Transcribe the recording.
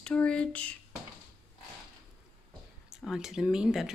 Storage. Onto the main bedroom.